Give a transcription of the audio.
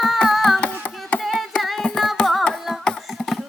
মুখেতে যায় না বলা।